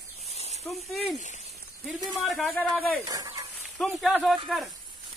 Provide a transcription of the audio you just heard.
तुम तीन फिर भी मार खाकर आ गए, तुम क्या सोचकर?